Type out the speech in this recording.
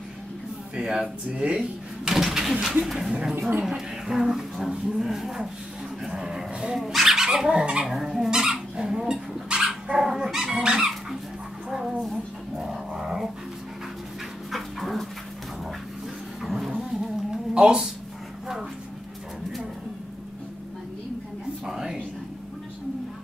Fertig. Aus. Fein.